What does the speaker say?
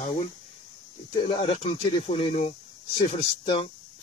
Ɛawen. Raqm n tilifun-inu 06.